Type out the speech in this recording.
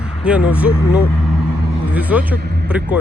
Ні, ну візочок прикольний.